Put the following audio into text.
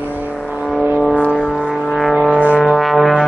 (no speech)